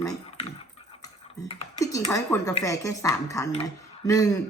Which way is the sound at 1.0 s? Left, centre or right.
Centre.